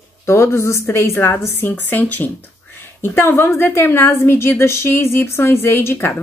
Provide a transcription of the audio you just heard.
Todos os três lados, 5 centímetros. Então, vamos determinar as medidas X, Y e Z de cada.